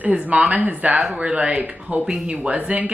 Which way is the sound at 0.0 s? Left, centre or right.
Right.